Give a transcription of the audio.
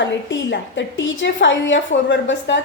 आले टीला, तर टीचे फाईव्ह या फोरवर बसतात.